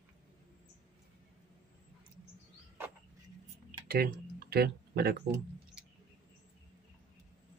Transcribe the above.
Turn, turn, mataku.